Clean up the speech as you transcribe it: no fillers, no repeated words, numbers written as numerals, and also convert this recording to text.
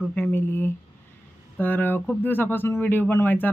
Family. तर खूप दिवसापासून व्हिडिओ बनवायचा.